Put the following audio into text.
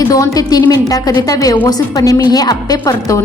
2 ते 3 मिनिटाकरिता व्यवस्थितपणे मी हे आप्पे परतवणार.